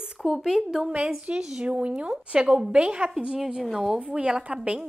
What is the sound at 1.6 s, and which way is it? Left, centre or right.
A woman's voice, right.